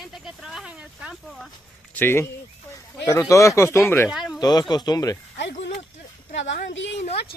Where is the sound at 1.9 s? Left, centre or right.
Left.